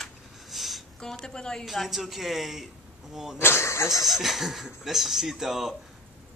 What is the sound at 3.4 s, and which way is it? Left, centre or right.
Speech, left.